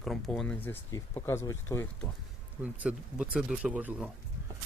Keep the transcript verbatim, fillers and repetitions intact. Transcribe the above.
Корумпованих зв'язків, показувати, хто і хто. Це, бо це дуже важливо.